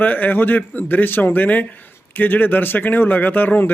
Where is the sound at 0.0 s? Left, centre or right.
Left.